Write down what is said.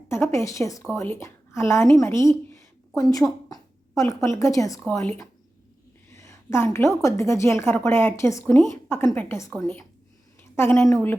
మెత్తగా పేస్ట్ చేసుకోవాలి. అలా అని మరీ కొంచెం పలుకు పలుకుగా చేసుకోవాలి. దాంట్లో కొద్దిగా జీలకర్ర కూడా యాడ్ చేసుకుని పక్కన పెట్టేసుకోండి. తగినన్ని.